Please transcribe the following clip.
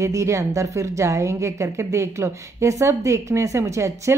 धीरे अंदर फिर जाएंगे करके देख लो। ये सब देखने से मुझे अच्छे।